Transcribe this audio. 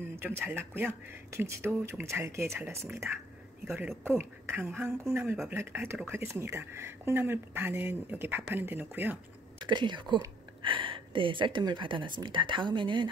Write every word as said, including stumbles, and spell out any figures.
좀 잘랐고요. 김치도 조금 잘게 잘랐습니다. 이거를 넣고 강황 콩나물밥을 하도록 하겠습니다. 콩나물 반은 여기 밥하는 데 놓고요. 끓이려고 네, 쌀뜨물 받아놨습니다. 다음에는.